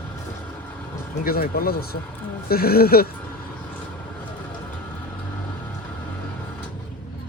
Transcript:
돈 계산이 빨라졌어.